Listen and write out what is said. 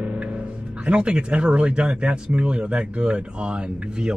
I don't think it's ever really done it that smoothly or that good on